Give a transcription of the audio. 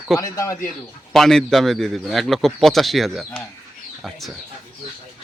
পানির দামে দিয়ে দেবো। পানির দামে দিয়ে দেবেন 1,85,000। হ্যাঁ। আচ্ছা।